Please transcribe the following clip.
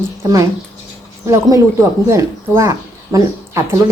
ทำไม เราก็ไม่รู้ตัวเพื่อนๆเพราะว่ามันอรรถรส